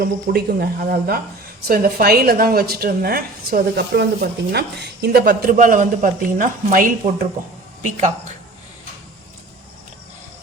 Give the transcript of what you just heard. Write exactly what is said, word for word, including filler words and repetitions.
ரொம்ப பிடிக்குங்க, அதனால தான். ஸோ இந்த ஃபைவ்ல தான் வச்சுட்டு இருந்தேன். ஸோ அதுக்கப்புறம் வந்து பார்த்தீங்கன்னா இந்த பத்து ரூபாயில் வந்து பார்த்தீங்கன்னா மயில் போட்டிருக்கோம், பீகாக்.